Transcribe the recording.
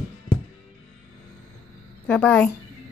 Bye-bye.